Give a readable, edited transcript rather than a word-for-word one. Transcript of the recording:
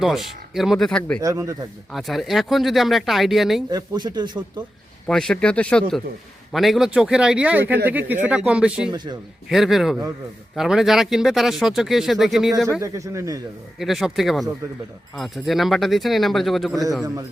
10 এর মধ্যে থাকবে। এর মধ্যে থাকবে। আচ্ছা, আর এখন যদি আমরা একটা আইডিয়া নেই? 65 70। 65 হতে 70, মানে এগুলো চোখের আইডিয়া, এখান থেকে কিছুটা কম বেশি কম বেশি হবে। হেরফের হবে। হবে। তার মানে যারা কিনবে তারা স্বচোখে এসে দেখে নিয়ে যাবে। দেখে শুনে নিয়ে যাবে। এটা সব থেকে ভালো। সব থেকে বেটার। আচ্ছা, যে নাম্বারটা দিয়েছেন এই নাম্বারে যোগাযোগ করলে হবে।